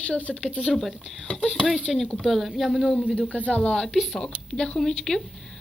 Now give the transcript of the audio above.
Вирішила все-таки це зробити. Ось ми сьогодні купили, я в минулому відео казала, пісок для хомячків.